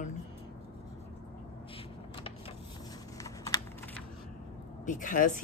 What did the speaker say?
Because